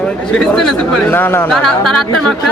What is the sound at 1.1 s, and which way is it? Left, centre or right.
Speech, left.